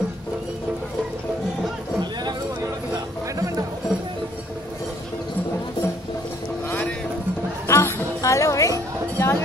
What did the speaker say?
Hello.